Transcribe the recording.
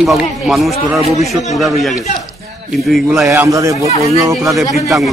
বাবু মানুষ, তোরার ভবিষ্যৎ পুরা রইয়া গেছে, কিন্তু এগুলা আমরা অভিভাবকরা বৃদ্ধাঙ্গুল।